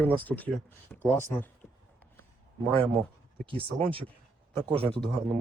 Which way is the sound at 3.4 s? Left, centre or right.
Right.